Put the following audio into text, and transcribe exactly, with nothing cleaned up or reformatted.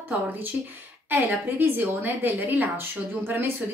Quattordici è la previsione del rilascio di un permesso di